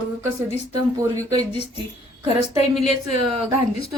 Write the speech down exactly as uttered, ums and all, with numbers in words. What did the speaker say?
कसं दिसतं, पोरगी कशी दिसती. खरंच ताई, मी लयच अं, घाण दिसतो.